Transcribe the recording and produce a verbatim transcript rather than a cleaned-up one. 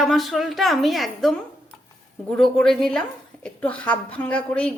মাশরুমটা আমি একদম গুঁড়ো করে নিলাম, একটু হাফ ভাঙ্গা করেই।